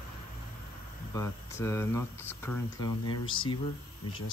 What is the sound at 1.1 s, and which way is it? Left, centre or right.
Speech, centre.